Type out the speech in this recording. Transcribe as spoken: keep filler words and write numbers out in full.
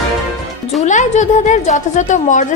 জুলাই যোদ্ধাদের যথাযথ মর্যাদা।